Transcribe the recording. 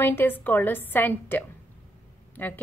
Point is called a center. Okay.